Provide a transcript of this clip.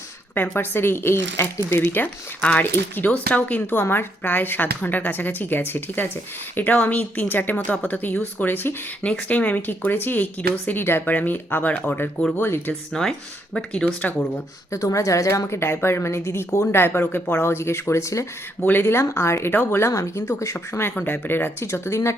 প্যাম্পার্সের এই অ্যাক্টিভ বেবিটা। আর এই কিডোসটাও কিন্তু আমার প্রায় 7 ঘন্টার কাছাকাছি গেছে, ঠিক আছে। এটাও আমি 3-4টে মতো আপাতত ইউজ করেছি। নেক্সট টাইম আমি ঠিক করেছি এই কিডোসেরই ডাইপার আমি আবার অর্ডার করব, লিটলস নয়, বাট কিডোসটা করব। তো তোমরা যারা যারা আমাকে ডাইপার মানে দিদি কোন ডাইপার ওকে পড়াও জিজ্ঞেস করেছিলে, বলে দিলাম। আর এটাও বললাম আমি কিন্তু ওকে সবসময় এখন ডাইপারে রাখছি, যতদিন না।